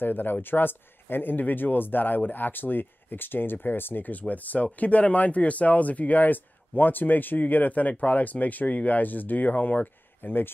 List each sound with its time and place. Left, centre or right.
0.0 s speech: left